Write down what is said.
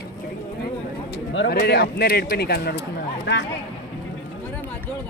अरे अपने रेट पे निकालना, रुकना.